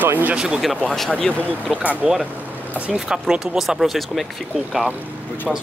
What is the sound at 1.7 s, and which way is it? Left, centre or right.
Speech, right.